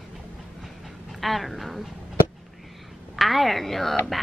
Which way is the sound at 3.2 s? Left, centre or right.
Centre.